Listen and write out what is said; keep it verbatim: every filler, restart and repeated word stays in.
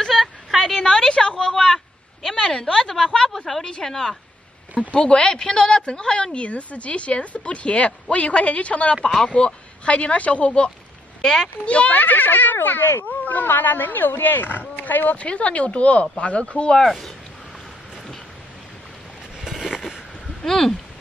这是海底捞的小火锅，你买那么多，怎么花不少的钱了？不贵，拼多多正好有零食机，限时补贴，我一块钱就抢到了八盒海底捞小火锅。哎，有番茄小酥肉的，有麻辣嫩牛的，还有脆爽牛肚，八个口味儿。嗯。